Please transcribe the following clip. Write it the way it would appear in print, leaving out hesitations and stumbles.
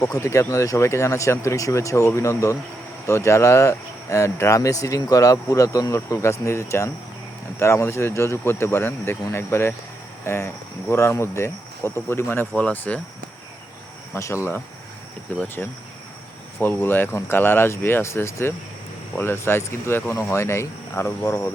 পক্ষ থেকে আপনাদের সবাইকে জানাচ্ছি আন্তরিক শুভেচ্ছা ও অভিনন্দন। তো যারা ড্রামে সিটিং করা পুরাতন লটকল গাছ নিতে চান তারা আমাদের সাথে যোগাযোগ করতে পারেন। দেখুন একবারে গোড়ার মধ্যে কত পরিমাণে ফল আছে, মাশাআল্লাহ। দেখতে পাচ্ছেন ফলগুলো এখন কালার আসবে আস্তে আস্তে। ফলের সাইজ কিন্তু এখনো হয় নাই, আরো বড় হবে।